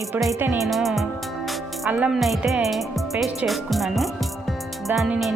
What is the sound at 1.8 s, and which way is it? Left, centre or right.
Speech, centre.